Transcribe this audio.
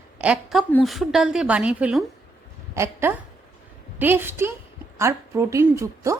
এক কাপ মুসুর ডাল দিয়ে বানিয়ে ফেলুন একটা টেস্টি আর প্রোটিনযুক্ত।